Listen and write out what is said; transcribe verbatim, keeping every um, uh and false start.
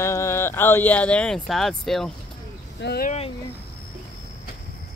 Uh, oh yeah, they're inside still. No, they're right here.